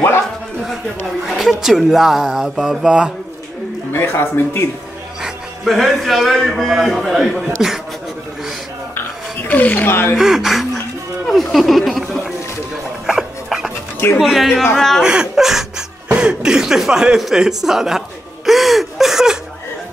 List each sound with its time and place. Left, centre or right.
1.2 s a man's voice: centre
3.9 s speech: left
5.2 s a man's voice: centre
9.5 s speech: left
9.8 s speech: left
10.1 s speech: centre
12.0 s music: centre
13.0 s dog: centre
14.1 s a man's voice: centre
15.0 s speech: centre
16.1 s speech: centre